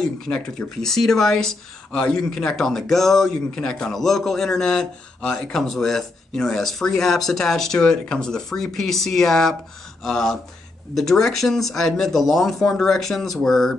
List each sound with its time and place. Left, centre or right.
0.0 s speech: centre